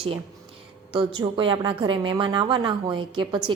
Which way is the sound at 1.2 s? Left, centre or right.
Centre.